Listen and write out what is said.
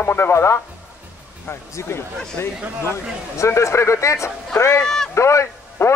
Undeva, da? Hai, zic eu. 3, 2, Sunteți pregătiți? 3, 2, 1.